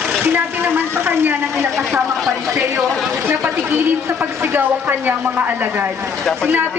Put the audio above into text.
Sinabi naman sa kanya ng ilang kasamang Pariseo na patigilin sa pagsigaw ang kanyang mga alagad. Sinabi